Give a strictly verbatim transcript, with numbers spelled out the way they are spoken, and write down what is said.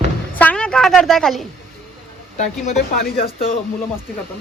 सांग ना, का करताय खाली? टाकीमध्ये पाणी जास्त, मुलं मस्ती करतात.